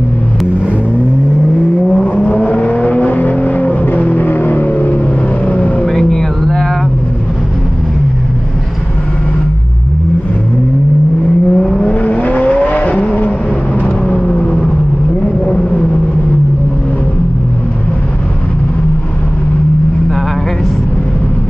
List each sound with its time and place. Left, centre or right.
2.0 s vehicle: left
5.5 s vehicle: left
5.9 s vehicle: centre
11.5 s vehicle: centre
11.8 s vehicle: left
14.3 s vehicle: left